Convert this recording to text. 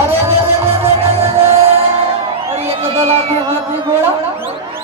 अरे, एक दला हाथी घोड़ा।